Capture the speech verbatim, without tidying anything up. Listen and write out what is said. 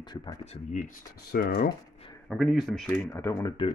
Two packets of yeast. So I'm gonna use the machine. I don't wanna do it.